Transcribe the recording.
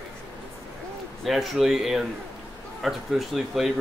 Naturally and artificially flavored.